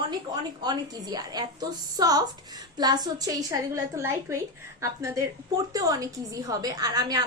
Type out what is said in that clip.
অনেক অনেক অনেক ইজি, আর এত সফট, প্লাস হচ্ছে এই শাড়িগুলো এত লাইট ওয়েট, আপনাদের পরতেও অনেক ইজি হবে। আর আমি